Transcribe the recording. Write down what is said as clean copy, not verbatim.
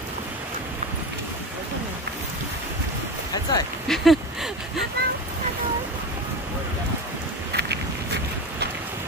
还在。